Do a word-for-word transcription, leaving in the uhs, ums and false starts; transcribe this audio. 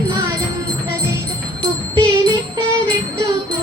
മാലും പ്രതേത് ഉപ്പിലിട്ട് വിട്ടു.